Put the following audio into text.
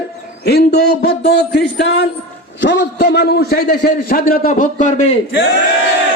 হিন্দু, বৌদ্ধ, খ্রিস্টান সমস্ত মানুষ এই দেশের স্বাধীনতা ভোগ করবে।